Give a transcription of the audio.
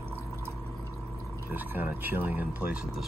Just kind of chilling in place at this